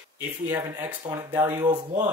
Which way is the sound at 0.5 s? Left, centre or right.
Centre.